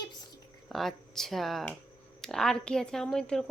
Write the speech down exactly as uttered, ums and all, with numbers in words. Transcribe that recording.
আচ্ছা, আর কি আছে? আমি তো এরকম।